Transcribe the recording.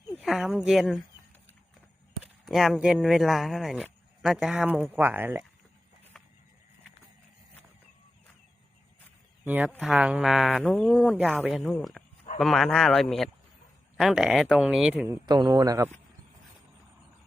ยามเย็น ยามเย็นเวลาเท่าไหร่เนี่ย น่าจะ5 โมงกว่าแล้วแหละ นี่ครับทางนานู่นยาวไปนู่นประมาณ500 เมตร ตั้งแต่ตรงนี้ถึงตรงนู้นนะครับ